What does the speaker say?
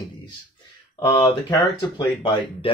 90s. The character played by